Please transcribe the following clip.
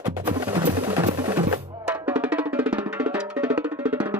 (no speech)